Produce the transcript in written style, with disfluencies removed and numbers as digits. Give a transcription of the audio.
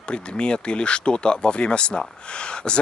Предмет или что-то во время сна.